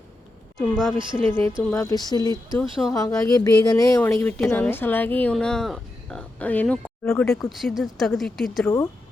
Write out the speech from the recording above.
ತುಂಬ ಬಿಸಿಲಿದೆ, ತುಂಬ ಬಿಸಿಲಿತ್ತು. ಸೊ ಹಾಗಾಗಿ ಬೇಗನೆ ಒಣಗಿಬಿಟ್ಟು ನನ್ನ ಸಲಾಗಿ ಇವನ್ನ ಏನು ಆಲೂಗಡ್ಡೆ ಕುದಿಸಿದ್ದು ತೆಗೆದಿಟ್ಟಿದ್ರು.